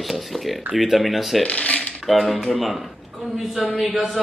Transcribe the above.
Así que... Y vitamina C para no enfermarme. Con mis amigas.